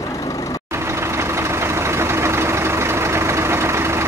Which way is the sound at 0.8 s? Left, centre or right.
Right.